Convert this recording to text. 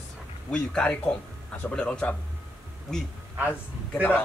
Wey you carry come as your brother don travel. We as get our.